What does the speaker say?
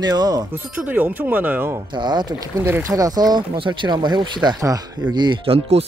네요. 그 수초들이 엄청 많아요. 자, 좀 깊은 데를 찾아서 한번 설치를 한번 해봅시다. 자, 여기 연꽃.